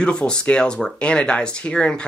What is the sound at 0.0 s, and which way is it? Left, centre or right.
Speech, centre.